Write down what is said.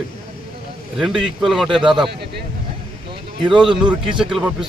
రెండు ఈక్వల్గా ఉంటాయి దాదాపు. ఈరోజు 100 క్యూసెక్కులు పంపిస్తున్నారు.